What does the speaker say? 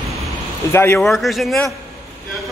Is that your workers in there? Yeah.